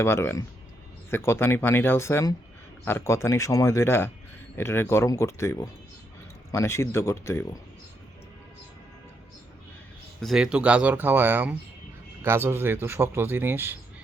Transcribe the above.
পারবেন যে কতানি পানি ঢালছেন আর কতানি সময় ধইরা এটারে গরম করতে হইব, মানে সিদ্ধ করতে হইব। যেহেতু গাজর খাওয়ায়াম, গাজর যেহেতু শক্ত জিনিস,